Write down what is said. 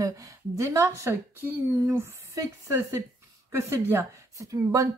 Démarche qui nous fait que c'est bien. C'est une bonne